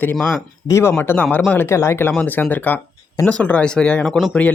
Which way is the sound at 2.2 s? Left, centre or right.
Left.